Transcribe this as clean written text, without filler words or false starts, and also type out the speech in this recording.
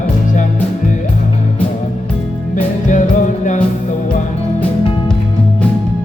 ฉันหรืออาทรแม้จะร้อนดังตะวัน